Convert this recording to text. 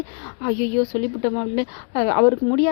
ஐயோ சொல்லிவிட்டோமா அப்படின்னு அவருக்கு முடியாது.